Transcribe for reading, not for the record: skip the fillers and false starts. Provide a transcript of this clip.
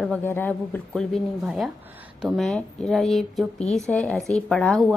वगैरह है वो बिल्कुल भी नहीं भाया। तो मेरा ये जो पीस है ऐसे ही पड़ा हुआ।